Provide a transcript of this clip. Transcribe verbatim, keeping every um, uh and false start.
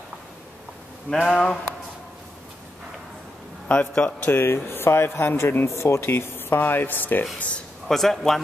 Now I've got to five hundred forty-five steps. Was that one?